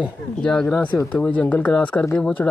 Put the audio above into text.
जागरा से होते हुए जंगल क्रॉस करके वो चढ़ा।